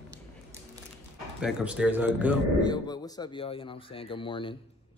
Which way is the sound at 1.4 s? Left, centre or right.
Centre.